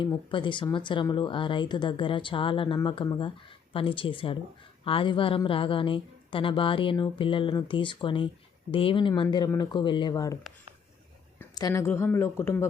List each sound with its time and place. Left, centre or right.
0.0 s speech: left
11.3 s a woman's voice: centre